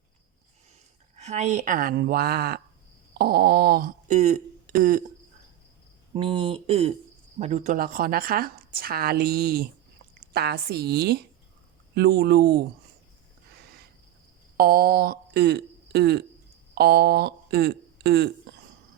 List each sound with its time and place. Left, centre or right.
1.1 s speech: right
6.1 s speech: right
14.5 s speech: right